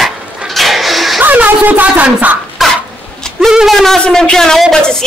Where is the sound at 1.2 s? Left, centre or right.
Right.